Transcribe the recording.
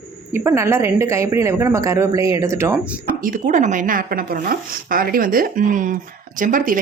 இப்போ நல்லா 2 கைப்பிடி அளவுக்கு நம்ம கருவேப்பிலையை எடுத்துட்டோம். இது கூட நம்ம என்ன ஆட் பண்ண போகிறோம்னா, ஆல்ரெடி வந்து செம்பருத்தி.